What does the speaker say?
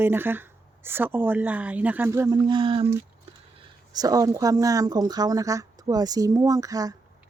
เลยนะคะสะออนลายนะคะ เพื่อนมันงาม สะออนความงามของเขานะคะ ถั่วสีม่วงค่ะ